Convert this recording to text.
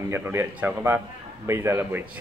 Nhật Nội địa chào các bác. Bây giờ là buổi